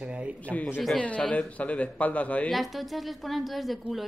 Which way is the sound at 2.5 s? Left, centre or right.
Centre.